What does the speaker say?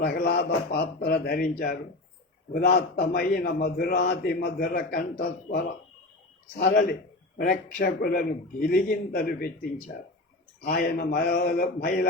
ప్రహ్లాద పాత్ర ధరించారు. ఉదాత్తమైన మధురాతి మధుర కంఠస్వర సరళి ప్రేక్షకులను గిలిగింతలు పెట్టించారు. ఆయన మహిళ.